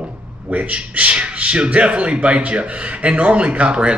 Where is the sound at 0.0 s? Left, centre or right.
Right.